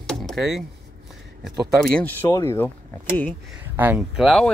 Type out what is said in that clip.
Ok. Esto está bien sólido aquí, anclado.